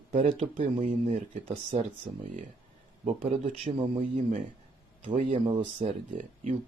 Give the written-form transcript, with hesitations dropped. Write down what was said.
Перетопи мої нирки та серце моє, бо перед очима моїми Твоє милосердя, і в